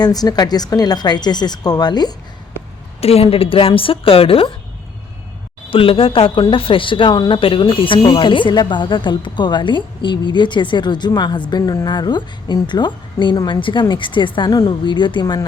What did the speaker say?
ఆనియన్స్ని కట్ చేసుకొని ఇలా ఫ్రై చేసేసుకోవాలి. 300 గ్రామ్స్ కర్డ్, పుల్లగా కాకుండా ఫ్రెష్గా ఉన్న పెరుగుని తీసుకోవాలి. కలిసేలా బాగా కలుపుకోవాలి. ఈ వీడియో చేసే రోజు మా హస్బెండ్ ఉన్నారు ఇంట్లో. నేను మంచిగా మిక్స్ చేస్తాను, నువ్వు వీడియో తీయమన్నారు.